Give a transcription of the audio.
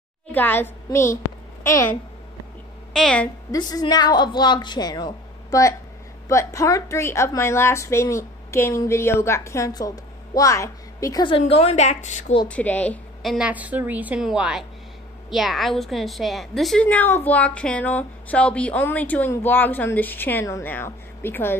Hey guys, me, and this is now a vlog channel, but part 3 of my last gaming video got canceled. Why? Because I'm going back to school today, and that's the reason why. Yeah, I was gonna say it. This is now a vlog channel, so I'll be only doing vlogs on this channel now, because